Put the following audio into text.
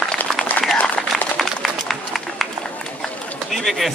Liebe Gäste.